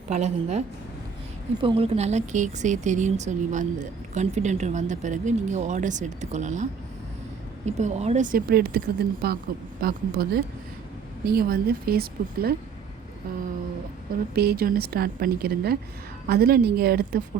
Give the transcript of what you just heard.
பழகுங்க. இப்போ உங்களுக்கு நல்லா கேக் செய்ய தெரியும்னு சொல்லி வந்து கான்ஃபிடென்ட் வந்த பிறகு நீங்கள் ஆர்டர்ஸ் எடுத்துக்கொள்ளலாம். இப்போ ஆர்டர்ஸ் எப்படி எடுத்துக்கிறதுன்னு பார்க்கும்போது நீங்கள் வந்து ஃபேஸ்புக்கில் ஒரு பேஜ் ஒன்று ஸ்டார்ட் பண்ணிக்கிறங்க. அதில் நீங்கள் எடுத்த